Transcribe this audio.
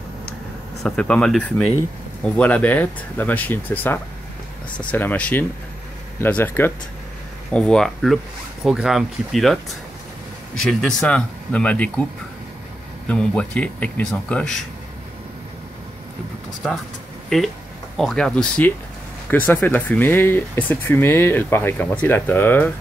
Ça fait pas mal de fumée. On voit la bête, la machine, c'est ça. Ça, c'est la machine. Lasercut. On voit le programme qui pilote. J'ai le dessin de ma découpe, de mon boîtier avec mes encoches. Le bouton start. Et on regarde aussi que ça fait de la fumée. Et cette fumée, elle part avec un ventilateur.